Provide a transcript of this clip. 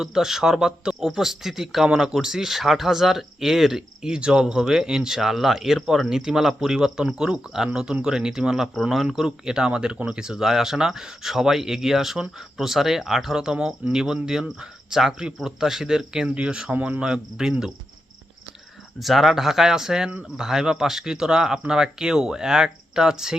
সর্বাত্মক উপস্থিতি কামনা করছি। 60,000 এর জব হবে ইনশাআল্লাহ। এরপর নীতিমালা পরিবর্তন করুক আর নতুন করে নীতিমালা প্রণয়ন করুক, এটা আমাদের কোনো কিছু যায় আসে না। সবাই এগিয়ে আসুন। প্রচারে 18তম নিবন্ধন চাকরি প্রত্যাশীদের কেন্দ্রীয় সমন্বয়ক বৃন্দ। যারা ঢাকায় আছেন, ভাইবা পাশকৃতরা, আপনারা কেউ একটা।